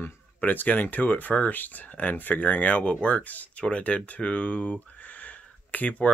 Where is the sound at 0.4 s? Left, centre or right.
Left.